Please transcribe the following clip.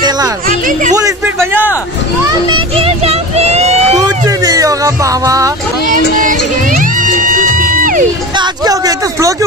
Full speed भैया, कुछ नहीं होगा बाबा। आज क्या हो गया, इतना स्लो क्यों?